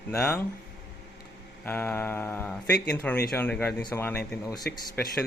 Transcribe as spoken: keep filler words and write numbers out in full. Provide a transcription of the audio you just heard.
Ng uh, fake information regarding sa mga nineteen oh six, especially.